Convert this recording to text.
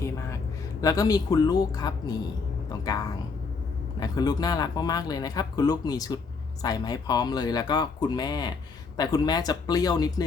มาก แล้วก็มีคุณลูกครับนี่ตรงกลาง นะคุณลูกน่ารักมากๆเลยนะครับ คุณลูกมีชุดใส่มาให้พร้อมเลย แล้วก็คุณแม่ แต่คุณแม่จะเปรี้ยวนิดนึง